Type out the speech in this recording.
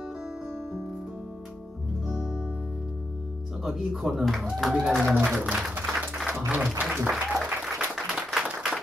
Song called I Kona from the Big Island of Hawaiʻi. Mahalo. Thank you.